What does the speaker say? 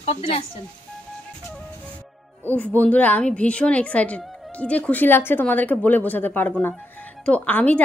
কতদিন আসছেন? উফ বন্ধুরা, আমি ভীষণ এক্সাইটেড, কি যে খুশি লাগছে তোমাদেরকে বলে বোঝাতে পারবো না। তো আমি।